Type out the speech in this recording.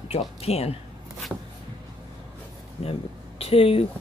Drop pin. Number 2.